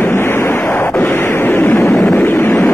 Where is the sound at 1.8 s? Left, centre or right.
Left.